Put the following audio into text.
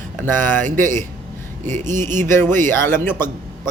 Na hindi eh. Either way, alam nyo, pag